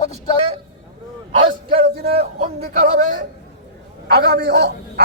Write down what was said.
প্রতিষ্ঠা আজকের দিনে অঙ্গীকার হবে আগামী।